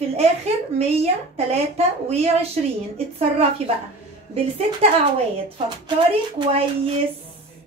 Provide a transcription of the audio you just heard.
في الآخر 123. اتصرفي بقى بالست اعواد، فكري كويس.